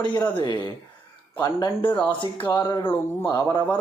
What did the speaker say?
12 ராசிக்காரர்களும் அவரவர்.